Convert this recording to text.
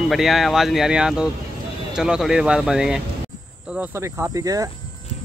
बढ़िया है, आवाज़ नहीं आ रही यहाँ, तो चलो थोड़ी देर बाद बनेंगे। तो दोस्तों अभी खा पी के।